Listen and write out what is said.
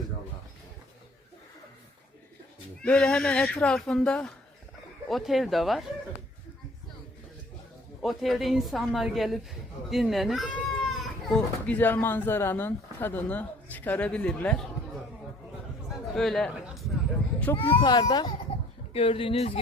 Böyle hemen etrafında otel de var. Otelde insanlar gelip dinlenip bu güzel manzaranın tadını çıkarabilirler. Böyle çok yukarıda gördüğünüz gibi.